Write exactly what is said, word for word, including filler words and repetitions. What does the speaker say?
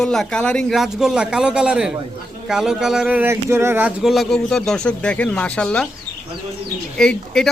গোল্লা, কালারিং রাজগোল্লা, কালো কালারের, কালো কালারের এক জোড়া রাজগোল্লা কবুতর। দর্শক দেখেন মাশাল্লাহ। এই এটা।